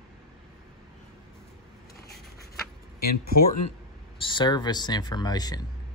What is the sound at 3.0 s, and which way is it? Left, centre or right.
Speech, left.